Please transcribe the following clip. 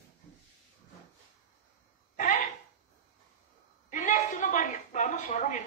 Eh? The next thing nobody, but no swallow.